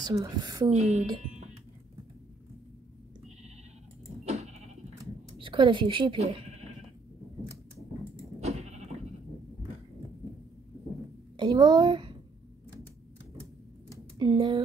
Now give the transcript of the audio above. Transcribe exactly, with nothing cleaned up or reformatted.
Some food. There's quite a few sheep here. Any more? No.